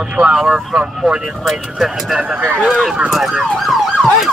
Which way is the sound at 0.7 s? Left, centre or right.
Centre.